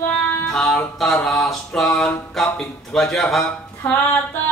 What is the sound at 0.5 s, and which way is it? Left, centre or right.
A man's voice, centre.